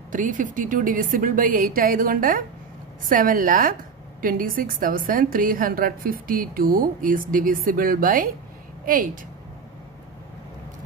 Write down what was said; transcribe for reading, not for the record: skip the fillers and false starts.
352 divisible by 8 ആയതുകൊണ്ട് 7,26,352 is divisible by 8.